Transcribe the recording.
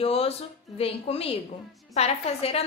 Curioso? Vem comigo! Para fazer a